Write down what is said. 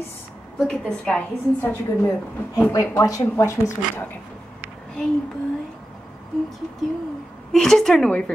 Look at this guy. He's in such a good mood. Hey, wait, watch him sweet talking. Hey, boy. What you doing? He just turned away from